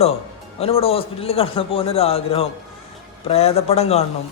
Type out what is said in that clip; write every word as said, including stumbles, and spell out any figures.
അവനിവിടെ ഹോസ്പിറ്റലിൽ കിടന്നപ്പോൾ അവനൊരാഗ്രഹം പ്രേതപ്പടം കാണണം.